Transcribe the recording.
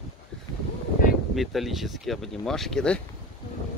Металлические обнимашки, да?